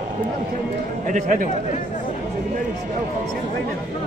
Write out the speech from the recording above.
هذا شحال هو؟ 57 بغينا.